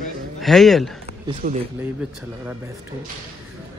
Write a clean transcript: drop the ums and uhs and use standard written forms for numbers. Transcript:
है ये, इसको देख ले, ये भी अच्छा लग रहा है, बेस्ट है।